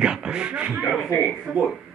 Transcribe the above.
が。そう、すごい。